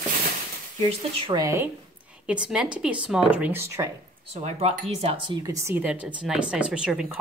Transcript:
Here's the tray. It's meant to be a small drinks tray. So I brought these out so you could see that it's a nice size for serving